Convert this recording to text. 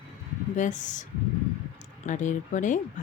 ব্যাস, আর এরপরে।